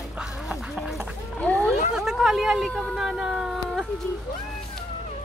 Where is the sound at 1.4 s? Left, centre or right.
Centre.